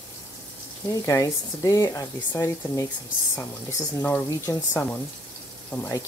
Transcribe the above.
Hey guys, today I've decided to make some salmon. This is Norwegian salmon from